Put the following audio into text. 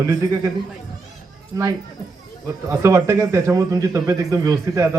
होती का कधी? नाही. मग असं वाटतं का त्याच्यामुळे तुमची तब्येत एकदम व्यवस्थित आहे आता?